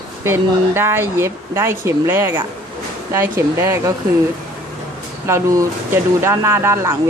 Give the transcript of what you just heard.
เป็นได้เย็บได้เข็มแรกอะ ได้เข็มแรกก็คือ เราดูจะดูด้านหน้าด้านหลัง